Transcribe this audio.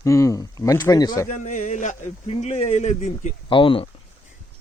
మంచి పని చేస్తారు. నైట్రోజన్ వేయలే, పిండ్లు వేయలేదు దీనికి. అవును.